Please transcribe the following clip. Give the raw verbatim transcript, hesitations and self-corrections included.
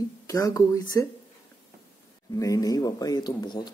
کیٛاہ گوٚوُے ژےٚ؟ नहीं नहीं पापा, ये तो बहुत।